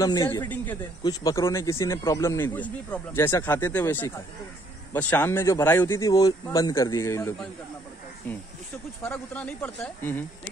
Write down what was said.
नहीं दिया फीडिंग के थे। कुछ बकरों ने किसी ने प्रॉब्लम नहीं दिया, कुछ भी प्रॉब्लम, जैसा खाते थे वैसे ही खाते, बस शाम में जो भराई होती थी वो बंद कर दी गई उन लोगों की। करना पड़ता है, उससे कुछ फर्क उतना नहीं पड़ता है। लेकिन।